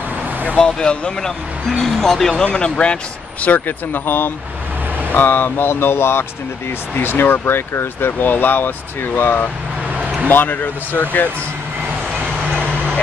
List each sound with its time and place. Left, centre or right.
0.6 s speech: left
1.8 s speech: centre
2.4 s speech: left
3.4 s speech: left
7.0 s speech: left
8.2 s speech: left